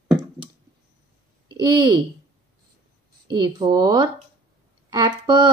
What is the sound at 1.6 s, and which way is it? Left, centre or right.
Speech, centre.